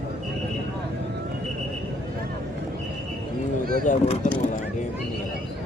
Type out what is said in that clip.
రోజా పోతాను మళ్ళీ రేపు ఉంది కదా.